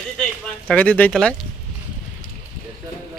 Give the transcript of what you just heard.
ತೆಗೆದಿದ್ದೈತಲ್ಲ.